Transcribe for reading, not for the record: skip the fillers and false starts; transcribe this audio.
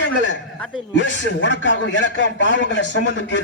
இயேசு உனக்காகவும் எனக்காகவும் பாவங்களை சுமந்து.